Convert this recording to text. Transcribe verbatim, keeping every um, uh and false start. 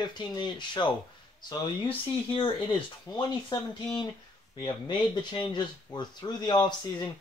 fifteen show. So you see here it is twenty seventeen. We have made the changes. We're through the off season.